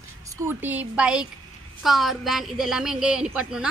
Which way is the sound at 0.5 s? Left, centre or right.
Centre.